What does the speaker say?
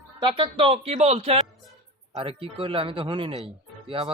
তাকে তো কি বলছে? আরে কি করলো আমি তো শুনি নাই, তুই আবার।